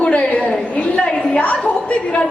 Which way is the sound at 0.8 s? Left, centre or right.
Left.